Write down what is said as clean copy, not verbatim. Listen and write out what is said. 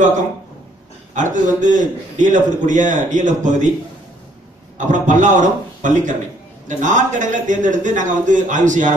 அடுத்தது வந்து டிஎல்எஃப் இருக்கக்கூடிய டிஎல்எஃப் பகுதி, அப்புறம் பல்லாவரம், பள்ளிக்கரணை. இந்த 4 இடங்களை தேர்ந்தெடுத்து நாங்கள் வந்து ஆய்வு செய்ய.